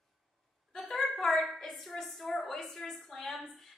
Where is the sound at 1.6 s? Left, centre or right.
Centre.